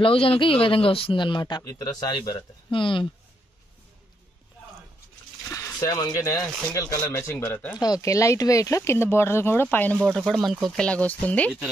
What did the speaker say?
Blouse అనేది ఈ విధంగా వస్తుంది అనమాట. ಈ ತರ ಸಾರಿ ಬರುತ್ತೆ. ಸೇಮ್ ಹಂಗೇನೆ single colour matching ಬರುತ್ತೆ. Okay, light weight లో కింద బార్డర్ కూడా పైన బార్డర్ కూడా మనకు ఒకేలాగా వస్తుంది. ಈ ತರ.